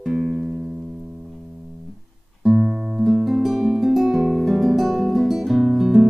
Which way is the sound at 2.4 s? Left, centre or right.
Centre.